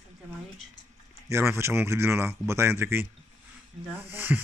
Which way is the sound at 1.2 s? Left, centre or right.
Centre.